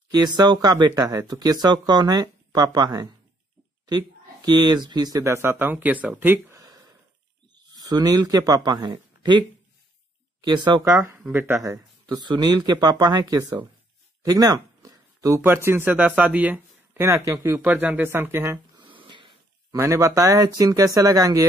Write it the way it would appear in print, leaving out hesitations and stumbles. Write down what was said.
केशव का बेटा है, तो केशव कौन है? पापा है, ठीक, KSV से दर्शाता हूं केशव, ठीक। सुनील के पापा हैं, ठीक, केशव का बेटा है, तो सुनील के पापा हैं केशव, ठीक ना। तो ऊपर चिन्ह से दर्शा दिए, ठीक ना, क्योंकि ऊपर जनरेशन के हैं। मैंने बताया है चिन्ह कैसे लगाएंगे।